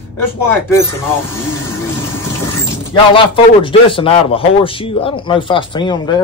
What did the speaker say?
Let's wipe this one off. Y'all, I forged this one out of a horseshoe. I don't know if I filmed that.